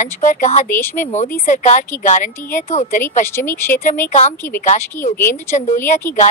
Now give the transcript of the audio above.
मंच पर कहा, देश में मोदी सरकार की गारंटी है तो उत्तरी पश्चिमी क्षेत्र में काम की विकास की योगेंद्र चंदोलिया की।